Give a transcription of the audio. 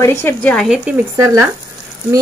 बडीशेप जी आहे ती मिक्सरला मी.